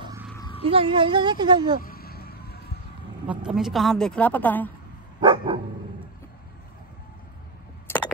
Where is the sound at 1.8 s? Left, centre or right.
Left.